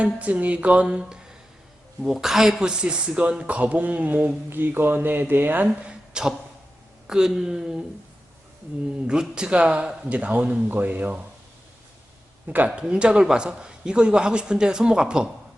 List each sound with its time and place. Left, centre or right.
0.0 s a man's voice: right
5.8 s a man's voice: centre
9.0 s a man's voice: centre
12.5 s a man's voice: right
12.8 s a man's voice: centre